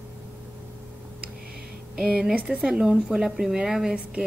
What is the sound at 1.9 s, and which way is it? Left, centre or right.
Speech, centre.